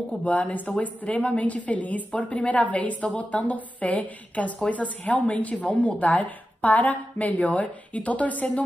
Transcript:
Cubana, estou extremamente feliz. Por primeira vez, estou botando fé que as coisas realmente vão mudar para melhor e tô torcendo.